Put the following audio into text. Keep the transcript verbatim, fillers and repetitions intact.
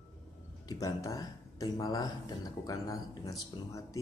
dibantah, terimalah dan lakukanlah dengan sepenuh hati.